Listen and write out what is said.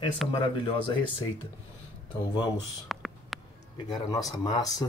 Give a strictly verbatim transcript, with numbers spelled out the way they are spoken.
essa maravilhosa receita. Então vamos pegar a nossa massa.